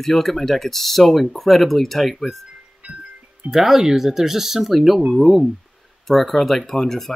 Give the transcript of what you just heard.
If you look at my deck, it's so incredibly tight with value that there's just simply no room for a card like Pongify.